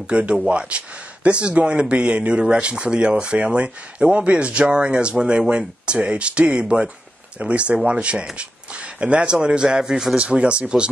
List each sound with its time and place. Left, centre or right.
0.1 s speech: centre
10.1 s speech: centre